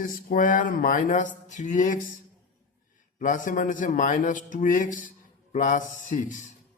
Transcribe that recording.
Square minus three x, প্লাসে মাইনাসে minus two x plus six।